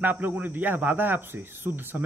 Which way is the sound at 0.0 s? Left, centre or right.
Right.